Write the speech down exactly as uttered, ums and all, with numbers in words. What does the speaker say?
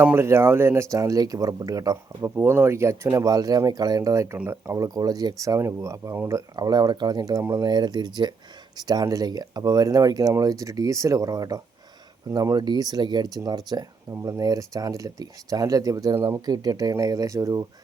നമ്മൾ രാവിലെ തന്നെ സ്റ്റാൻഡിലേക്ക് പുറപ്പെട്ടു കേട്ടോ. അപ്പോൾ പോകുന്ന വഴിക്ക് അച്ഛനെ ബാലരാമയെ കളയേണ്ടതായിട്ടുണ്ട്. അവൾ കോളേജിൽ എക്സാമിന് പോവുക. അപ്പോൾ അതുകൊണ്ട് അവളെ അവിടെ കളഞ്ഞിട്ട് നമ്മൾ നേരെ തിരിച്ച് സ്റ്റാൻഡിലേക്ക്. അപ്പോൾ വരുന്ന വഴിക്ക് നമ്മൾ ഇച്ചിരി ഡീസൽ കുറവാണ് കേട്ടോ. അപ്പം നമ്മൾ ഡീസലൊക്കെ അടിച്ച് നിറച്ച് നമ്മൾ നേരെ സ്റ്റാൻഡിലെത്തി. സ്റ്റാൻഡിലെത്തിയപ്പോഴത്തേനും നമുക്ക് കിട്ടിയ ട്രെയിൻ ഏകദേശം ഒരു.